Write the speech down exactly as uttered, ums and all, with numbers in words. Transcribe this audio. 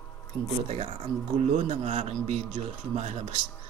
Ang gulo, teka, ang gulo ng aking video lumalabas.